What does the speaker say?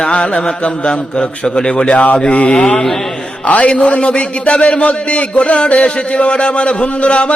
আলা মাকাম দান করুক, সকলে বলে আমিন। আই নূর নবী কিতাবের মধ্যে ঘটনাটা এসেছে বাবারা আমার, বন্ধুরা আমার।